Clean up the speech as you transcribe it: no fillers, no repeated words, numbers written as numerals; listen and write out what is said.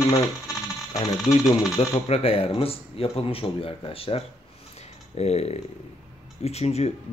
Hani duyduğumuzda toprak ayarımız yapılmış oluyor arkadaşlar. Üçüncü.